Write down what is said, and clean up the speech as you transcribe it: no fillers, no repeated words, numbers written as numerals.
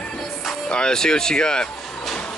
All right, let's see what you got.